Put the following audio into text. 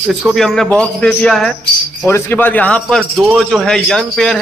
इसको भी हमने बॉक्स दे दिया है। और इसके बाद यहाँ पर दो जो है यंग पेयर।